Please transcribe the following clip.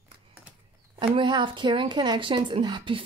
And we have caring connections and happy